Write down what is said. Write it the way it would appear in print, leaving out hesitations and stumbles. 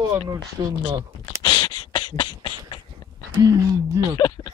Ну все нахуй. Пиздец.